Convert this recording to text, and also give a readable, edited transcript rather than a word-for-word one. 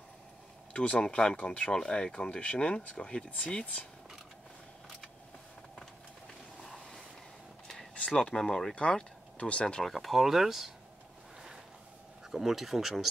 Two-zone climate control, air conditioning. It's got heated seats, slot memory card, two central cup holders. It's got multifunction